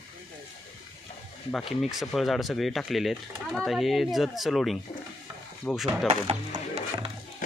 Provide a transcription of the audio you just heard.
बाकी मिक्स फळझाडं सगळे टाकलेले आहेत. आता हे जतचं लोडिंग बघू शकतो आपण.